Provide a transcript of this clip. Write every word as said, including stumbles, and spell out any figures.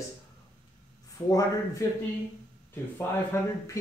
four hundred fifty to five hundred.